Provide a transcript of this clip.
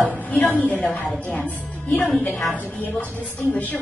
You don't need to know how to dance. You don't even have to be able to distinguish your